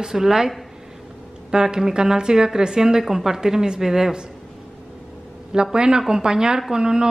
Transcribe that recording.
Su like para que mi canal siga creciendo y compartir mis videos. La pueden acompañar con